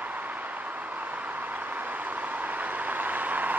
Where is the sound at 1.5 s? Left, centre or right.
Right.